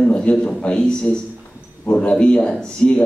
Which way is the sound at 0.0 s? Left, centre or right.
Centre.